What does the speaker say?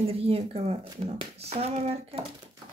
Energieën kunnen we nog samenwerken.